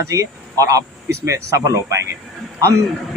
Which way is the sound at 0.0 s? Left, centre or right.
Right.